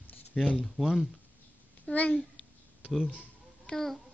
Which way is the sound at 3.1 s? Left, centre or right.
Left.